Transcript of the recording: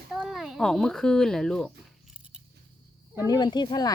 ต้นไหน ออกเมื่อคืนเหรอลูก วันนี้วันที่เท่าไหร่